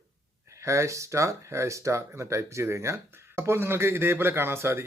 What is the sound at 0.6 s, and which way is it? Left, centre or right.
Speech, right.